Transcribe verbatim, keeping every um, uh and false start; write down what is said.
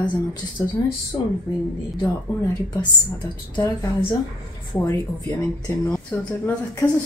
Casa non c'è stato nessuno, quindi do una ripassata a tutta la casa, fuori ovviamente no. Sono tornata a casa.